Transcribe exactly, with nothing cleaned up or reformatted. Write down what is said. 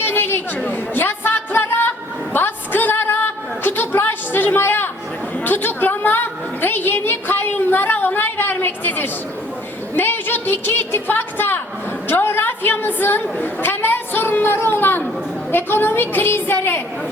Yönelik yasaklara, baskılara, kutuplaştırmaya, tutuklama ve yeni kayyumlara onay vermektedir. Mevcut iki ittifak da coğrafyamızın temel sorunları olan ekonomik krizlere,